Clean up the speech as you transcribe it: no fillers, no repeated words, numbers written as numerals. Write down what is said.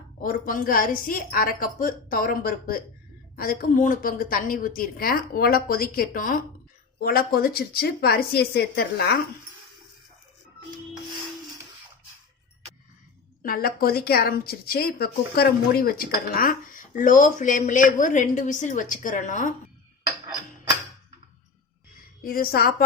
ஒரு பங்கு அரிசி, அரை கப்பு துவரம்பருப்பு, அதுக்கு 3 பங்கு தண்ணி ஊற்றிருக்கேன். ஒலை கொதிக்கட்டும். ஒலை கொதிச்சிருச்சு. இப்போ அரிசியை சேர்த்துடலாம். நல்லா கொதிக்க ஆரம்பிச்சிருச்சு. இப்போ குக்கரை மூடி வச்சுக்கிறலாம். லோ ஃப்ளேம்லேயே 2 விசில் வச்சுக்கிறணும். இது சாப்பாடு.